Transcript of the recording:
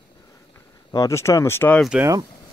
I just turned the stove down.